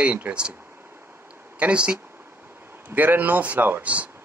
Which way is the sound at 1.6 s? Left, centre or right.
Centre.